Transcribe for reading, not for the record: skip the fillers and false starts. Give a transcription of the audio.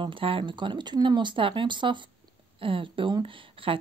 تر می‌کنه. می‌تونید مستقیم صاف به اون خط.